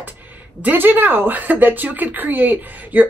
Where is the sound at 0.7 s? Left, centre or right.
Right.